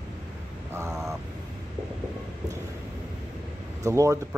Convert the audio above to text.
The Lord the